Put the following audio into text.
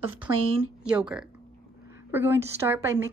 of plain yogurt. We're going to start by mixing.